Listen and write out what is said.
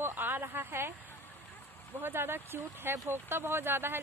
वो आ रहा है, बहुत ज़्यादा क्यूट है, भौंकता बहुत ज़्यादा है।